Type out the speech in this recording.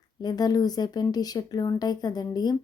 లేదా లూజ్ అయిపోయిన టీషర్ట్లు ఉంటాయి కదండి.